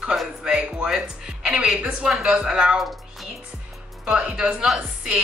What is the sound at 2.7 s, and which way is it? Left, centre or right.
Speech, centre.